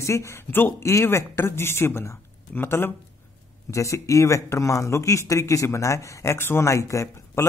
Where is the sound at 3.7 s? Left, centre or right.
Left.